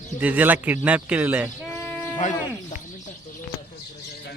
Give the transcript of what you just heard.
जेजेला kidnap केलेलं आहे.